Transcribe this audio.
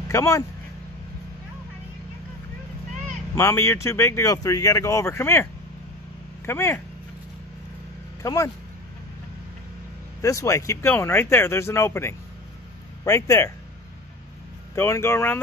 Come on. No, honey, you can't go through the fence. Mama, you're too big to go through. You got to go over. Come here. Come here. Come on. This way. Keep going. Right there. There's an opening. Right there. Go and go around the